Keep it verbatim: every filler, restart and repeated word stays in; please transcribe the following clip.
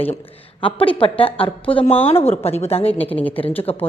அப்படிப்பட்ட அற்புதமான ஒரு பதிவு தாங்க இன்றைக்கி நீங்கள் தெரிஞ்சுக்க போகிறீங்க.